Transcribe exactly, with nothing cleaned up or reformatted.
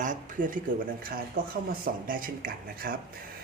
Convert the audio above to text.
รักเพื่อนที่เกิดวันอังคารก็เข้ามาส่องได้เช่นกันนะครับ